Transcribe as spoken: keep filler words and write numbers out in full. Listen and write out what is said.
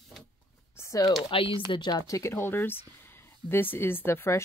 So I use the job ticket holders. This is the fresh